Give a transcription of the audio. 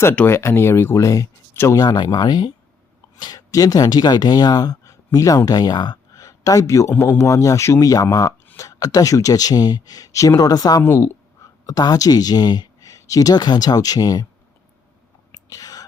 ဆက်တွဲအန္တရာယ်တွေကိုလည်းကြုံရနိုင်ပါတယ်။ပြင်းထန်ထိခိုက်ဒဏ်ရာ၊မီးလောင်ဒဏ်ရာ၊တိုက်ပြိုအမှုန်အမွှားများရှူမိရာမှအသက်ရှူကျပ်ခြင်း၊ရေမတော်တဆမှု၊အသားကြေခြင်း၊ရေဓာတ်ခန်းခြောက်ခြင်း။